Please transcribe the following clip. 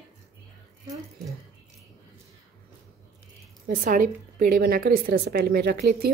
मैं सारे पेड़े बनाकर इस तरह से पहले मैं रख लेती हूँ।